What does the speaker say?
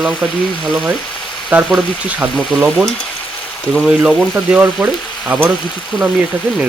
লঙ্কা দিয়েই ভালো হয়। তারপরে দিচ্ছি স্বাদ মতো লবণ, এবং এই লবণটা দেওয়ার পরে আবারও কিছুক্ষণ আমি এটাকে নেড়ে।